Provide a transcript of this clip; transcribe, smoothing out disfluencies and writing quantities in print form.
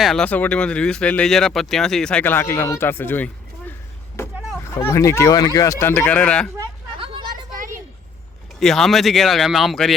લસોપટ્ટીમાંથી reviews લઈ લઈ જરા, પછી ત્યાંથી સાયકલ હાકલીને ઉતારશે. જોઈ ખબર નહીં કેવા ને કેવા સ્ટન્ટ કરેરા. એ સામેથી કેરા કે અમે આમ કરીએ.